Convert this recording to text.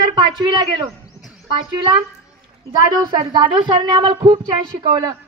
तर पाचवीला गेलो. पाचवीला जाधव सर. जाधव सरने आम्हाला खूप छान शिकवलं.